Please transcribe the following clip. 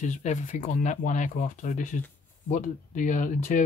Is everything on that one aircraft. So this is what the interior.